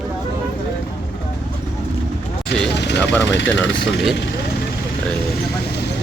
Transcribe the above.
వ్యాపారం అయితే నడుస్తుంది. మరి.